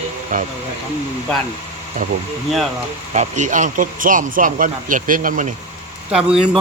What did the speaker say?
ครับ เราก็ทำบุญบ้าน ครับผม เนี่ยเหรอ ครับ อีก อ้าว ทดซ้อมกัน ครับ อยากเพลงกันมานี่ แต่มื้ออื่น